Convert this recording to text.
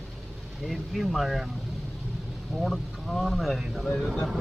Heavy മഴയാണ്, road കാണുന്ന കാര്യമില്ല.